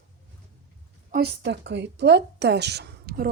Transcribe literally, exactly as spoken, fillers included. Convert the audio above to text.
Ось такий плед теж.